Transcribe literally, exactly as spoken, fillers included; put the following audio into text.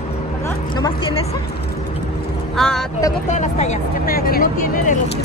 ¿Perdón? ¿Nomás tiene esa? Ah, tengo todas las tallas. ¿Qué talla Pero no tiene de los que